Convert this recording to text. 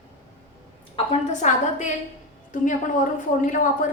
आपण तर साधं तेल तुम्ही आपण वरून फोडणीला वापर.